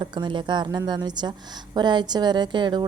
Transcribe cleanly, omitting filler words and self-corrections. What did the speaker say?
ഇറക്കുന്നില്ല. കാരണം എന്താണെന്ന് വെച്ചാൽ ഒരാഴ്ച വരെ കേട്.